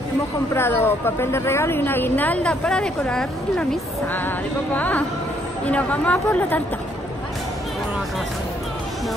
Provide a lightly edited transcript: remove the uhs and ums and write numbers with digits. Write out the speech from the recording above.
Hemos comprado papel de regalo y una guirnalda para decorar la mesa de papá. Y nos vamos a por la tarta. No.